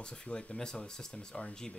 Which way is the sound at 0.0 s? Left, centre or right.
Centre.